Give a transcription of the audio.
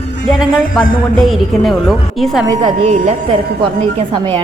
ജനങ്ങൾ വന്നുകൊണ്ടേ ഇരിക്കുന്നേ ഉള്ളൂ. ഈ സമയത്ത് അധികം ഇല്ല, തിരക്ക് കുറഞ്ഞിരിക്കുന്ന സമയമാണ്.